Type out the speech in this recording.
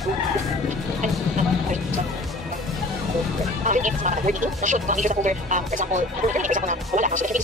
For example, wala.